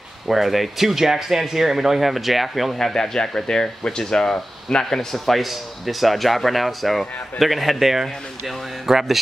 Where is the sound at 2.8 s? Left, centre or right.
Centre.